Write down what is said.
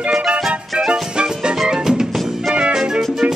(no speech)